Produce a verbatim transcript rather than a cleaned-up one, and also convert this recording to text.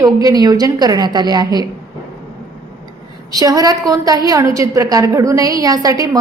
योग्य नियोजन करण्यात आले आहे. शहरात कोणताही अनुचित प्रकार घडू नये यासाठी.